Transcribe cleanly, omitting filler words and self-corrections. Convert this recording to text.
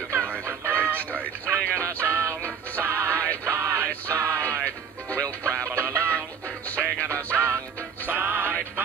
By the great state. Singing a song, side by side. We'll travel along, singing a song, side by